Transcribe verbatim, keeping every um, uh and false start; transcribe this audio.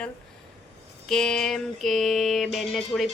કેમ કે બેનને થોડી.